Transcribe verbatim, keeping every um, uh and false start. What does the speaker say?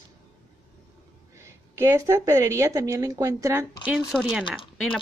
Que esta pedrería también la encuentran en Soriana, en la